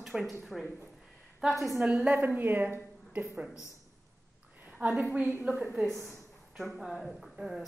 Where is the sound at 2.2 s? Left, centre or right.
Right.